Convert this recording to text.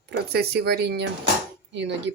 В процесі варіння іноді.